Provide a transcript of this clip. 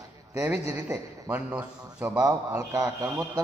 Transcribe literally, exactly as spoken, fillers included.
તેવી જ રીતે મનનો સ્વભાવ હલકા કર્મોત્તમ.